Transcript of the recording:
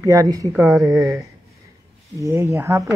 प्यारी सी कार है ये। यहाँ पे।